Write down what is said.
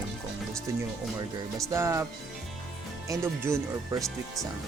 Kung gusto nyo umorder. Basta end of June or first week sa